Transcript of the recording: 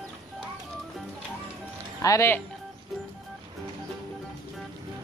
Ayo, Dek.